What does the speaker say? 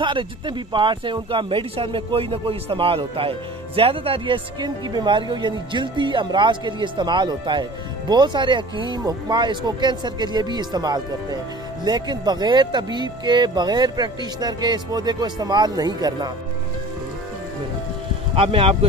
सारे जितने भी पार्ट्स हैं उनका मेडिसिन में कोई ना कोई इस्तेमाल होता है। ज़्यादातर ये स्किन की बीमारियों यानी जिल्दी अमराज के लिए इस्तेमाल होता है। बहुत सारे हकीम हुक्मा इसको कैंसर के लिए भी इस्तेमाल करते हैं, लेकिन बग़ैर तबीब के, बग़ैर प्रैक्टिशनर के इस पौधे को इस्तेमाल नहीं करना। अब मैं आपको